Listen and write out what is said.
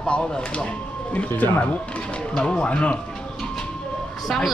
包的肉。你们这个买不完了。商。